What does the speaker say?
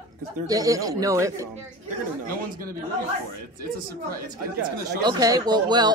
Because they're gonna know where it came from. They're gonna know. No one's gonna be ready for it. It's a surprise. It's gonna shock. Okay, well.